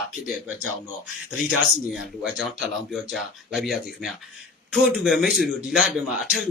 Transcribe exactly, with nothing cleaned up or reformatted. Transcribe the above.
ဖြစ်တဲ့အတွက်ကြောင့်တော့သတိထားစီရင်ရလိုအပ်ကြောင်းထပ်လောင်းပြောကြားလိုက်ပါရစေခင်ဗျ။ထို့အတူပဲမိတ်ဆွေတို့ဒီလအတွင်းမှာအထက်